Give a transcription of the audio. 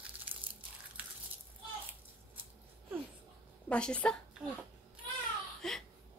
맛있어? 응.